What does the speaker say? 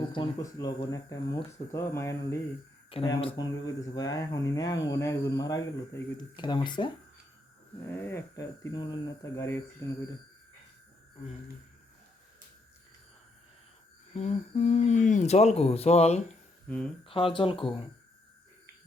Phone করছিল কোন একটা মরছে তো মায়ানলি। কেন? তাই আমার ফোন করে কইতেছে, ভাই এখনই না আঙ্গনে একজন মারা গেল, তাই কইতেছে। কেডা মরছে? এই একটা তৃণমূলের নেতা গাড়ি অ্যাক্সিডেন্ট করে। হুম, জল কো, জল? হুম। খাওয়ার জল কো?